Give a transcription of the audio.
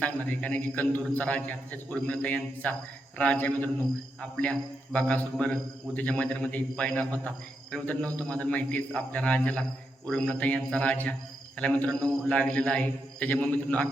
सांगणार आहे, कारण की कंदूरचा राजा तसेच उर्मिलाताई यांचा राजा मित्रांनो आपल्या बकासूरबर उद्याच्या मैदानामध्ये पळणार होता. पण मित्रांनो, तुम्हाला माहितीच, आपल्या राजाला, उर्मिलाताई यांचा राजा याला मित्रांनो लागलेला आहे. त्याच्यामुळे मित्रांनो.